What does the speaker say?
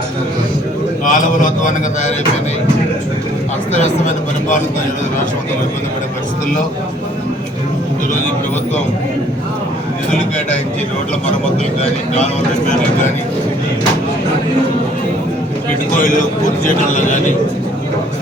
కాలువలు అధ్వానంగా తయారైపోయినాయి. అస్తవ్యస్తమైన పరిపాలనతో ఈరోజు రాష్ట్రం అంతా ఇబ్బంది పడే పరిస్థితుల్లో ఈరోజు ఈ ప్రభుత్వం నిధులు కేటాయించి రోడ్ల మరమ్మతులు కానీ, కాలువల రిపేర్లు కానీ, టిడ్కో ఇల్లు పూర్తి చేయడంలో కానీ.